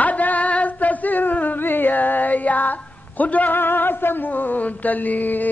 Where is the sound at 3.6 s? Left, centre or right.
Left.